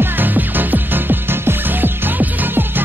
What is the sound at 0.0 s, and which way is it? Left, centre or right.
Music, right.